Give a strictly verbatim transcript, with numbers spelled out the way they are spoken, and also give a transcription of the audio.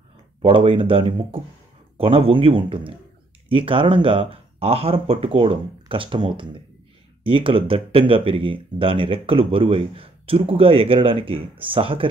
పొడవైన దాని ముక్కు కొన వంగి ఉంటుంది. ఈ కారణంగా ఆహారం పట్టుకోవడం కష్టమవుతుంది. ఈకలు దట్టంగా పెరిగి దాని రెక్కలు బరువై చురుకుగా ఎగరడానికి సహకరి.